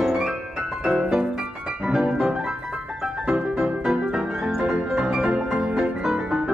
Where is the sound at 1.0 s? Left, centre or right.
Centre.